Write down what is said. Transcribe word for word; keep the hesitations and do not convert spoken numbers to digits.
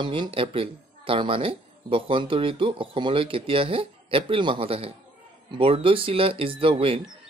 In April. তাৰ মানে বসন্ত ঋতু অসমলৈ কেতিয়া আহে? এপ্ৰিল মাহত আহে। Bordoisila is the wind.